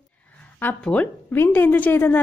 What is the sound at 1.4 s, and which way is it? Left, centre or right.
Speech, left.